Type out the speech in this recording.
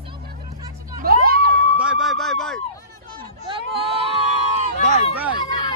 Vai, vai, vai, vai! Vai, vai!